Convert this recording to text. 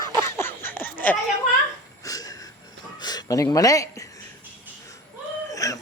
Kaya mo? Maning-mani.